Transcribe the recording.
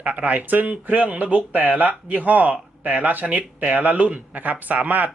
อะไร ซึ่งเครื่องโน้ตบุ๊กแต่ละยี่ห้อ แต่ละชนิดแต่ละรุ่นนะครับ สามารถ